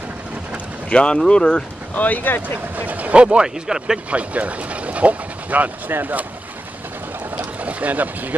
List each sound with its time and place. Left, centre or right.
0.8 s speech: left
2.0 s speech: left
2.4 s speech: right
3.4 s speech: centre
4.1 s speech: right
5.9 s speech: right
7.6 s speech: right